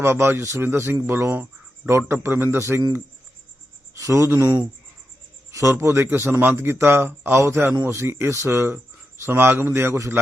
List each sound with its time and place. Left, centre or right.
0.0 s a man's voice: right
3.9 s a sound: right
5.5 s a man's voice: right